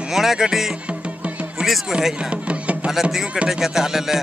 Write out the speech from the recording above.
ᱢᱚᱬᱮ ᱜᱟᱹᱰᱤ ᱯᱩᱞᱤᱥ ᱠᱚ ᱦᱮᱡ ᱮᱱᱟ᱾ ᱟᱞᱮ ᱛᱤᱸᱜᱩ ᱠᱮᱴᱮᱡ ᱠᱟᱛᱮ ᱟᱞᱮ ᱞᱮ।